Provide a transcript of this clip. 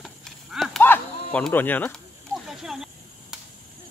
ကွာနုတော့ညနော်။